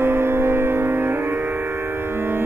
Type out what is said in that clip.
(no speech)